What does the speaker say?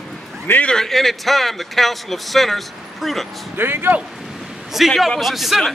Neither at any time the counsel of sinners prudence. There you go. Ziyop was a sinner.